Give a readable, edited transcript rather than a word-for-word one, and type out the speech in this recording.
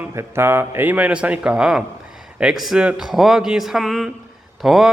베타 a 마이너스 하니까 x 더하기 3 더하기.